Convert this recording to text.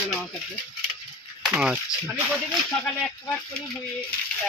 আমার কাছে। আচ্ছা। আমি প্রতিদিন সকালে এক ট্রাক করে ভুঁই।